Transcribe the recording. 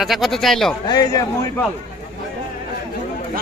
চাচা কত চাইলো? এই যে মহিপাল।